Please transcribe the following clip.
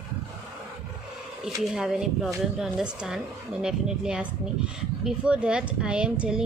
If you have any problem to understand, then definitely ask me. Before that, I am telling.